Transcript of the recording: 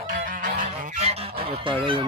Reparei.